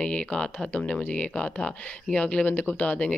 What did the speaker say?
ये कहा था, तुमने मुझे ये कहा था, या अगले बंदे को बता देंगे।